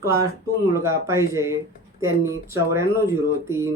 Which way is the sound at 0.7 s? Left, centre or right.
Centre.